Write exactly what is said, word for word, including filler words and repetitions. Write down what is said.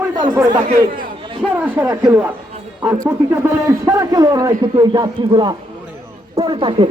পরিধান করে থাকে সেরা সেরা খেলোয়াড়, আর প্রতিটা দলের সেরা খেলোয়াড়রা কিন্তু এই জার্সিগুলা করে থাকে।